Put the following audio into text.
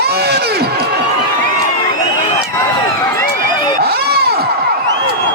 ఆ!